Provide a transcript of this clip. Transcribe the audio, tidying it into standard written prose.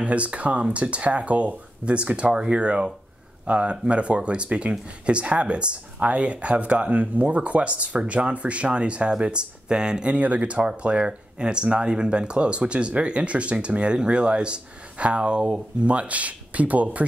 Has come to tackle this guitar hero, metaphorically speaking, his habits. I have gotten more requests for John Frusciante's habits than any other guitar player, and it's not even been close, which is very interesting to me. I didn't realize how much people